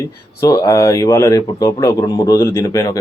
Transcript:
so ఇవాళ రేపటి లోపల ఒక 2-3 రోజులు దీనిపైన ఒక